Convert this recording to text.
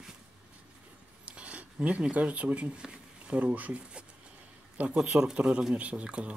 Мех, мне кажется, очень хороший. Так, вот 42 размер я заказал.